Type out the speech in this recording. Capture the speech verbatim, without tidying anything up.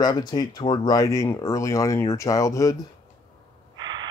Gravitate toward writing early on in your childhood?